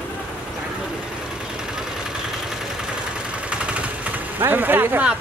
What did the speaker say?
Ma'am, इकडे आतमा.